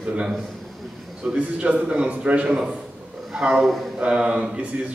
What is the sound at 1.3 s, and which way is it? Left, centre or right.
A man's voice, right.